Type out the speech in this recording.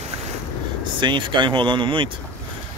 Sem ficar enrolando muito.